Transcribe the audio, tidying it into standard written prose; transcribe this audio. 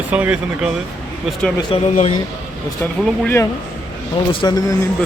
ബസ്സാണ് കേസ് നിൽക്കുന്നത്. ബസ് സ്റ്റാൻഡിൽ നിന്ന് ഇറങ്ങി. ബസ് സ്റ്റാൻഡ് ഫുള്ളും കുഴിയാണ്. നമ്മൾ ബസ് സ്റ്റാൻഡിൽ നിന്ന് ഇനിയും.